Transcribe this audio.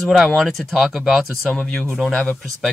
This is what I wanted to talk about to some of you who don't have a perspective.